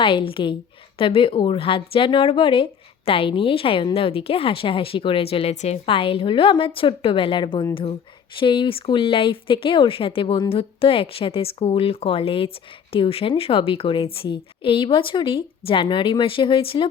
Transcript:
পায়েলকেই। তবে ওর হাত যা নড়বড়ে, তাই নিয়েই সায়নদা ওদিকে হাসাহাসি করে চলেছে। পায়েল হলো আমার ছোট্টবেলার বন্ধু। সেই স্কুল লাইফ থেকে ওর সাথে বন্ধুত্ব, একসাথে school, college, tuition সবই করেছি। এই বছরই জানুয়ারি মাসে হয়েছিল।